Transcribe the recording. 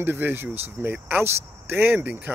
Individuals who've made outstanding